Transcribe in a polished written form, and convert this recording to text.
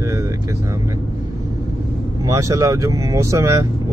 ये देखिए सामने माशाल्लाह जो मौसम है।